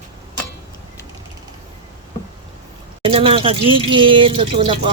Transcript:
Yan na mga kagigil, luto na po.